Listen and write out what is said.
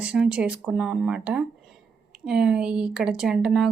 దర్శనం చేసుకున్నాం అనమాట. ఇక్కడ జంట.